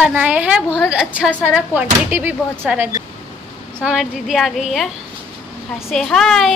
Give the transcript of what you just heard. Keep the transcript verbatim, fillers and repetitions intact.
बनाए हैं बहुत अच्छा सारा, क्वांटिटी भी बहुत सारा। हमारी दीदी आ गई है, से हाय।